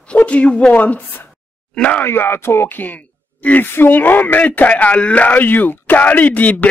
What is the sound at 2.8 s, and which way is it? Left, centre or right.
Speech, left.